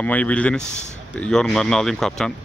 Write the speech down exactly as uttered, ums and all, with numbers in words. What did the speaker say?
Bildiniz. Yorumlarını alayım kaptan.